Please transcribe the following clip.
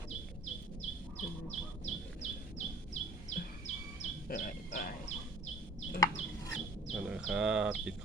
มาเลยครับกิน